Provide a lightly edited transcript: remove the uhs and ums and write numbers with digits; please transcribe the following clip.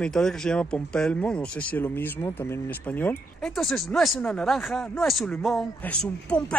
En Italia que se llama pompelmo, no sé si es lo mismo también en español. Entonces no es una naranja, no es un limón, es un pompelmo.